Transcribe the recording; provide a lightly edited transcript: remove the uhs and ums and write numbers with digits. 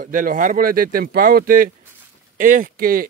De los árboles de tempaute es que